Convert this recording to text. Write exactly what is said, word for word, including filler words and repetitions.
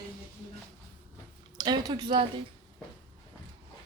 Evet, o güzel değil.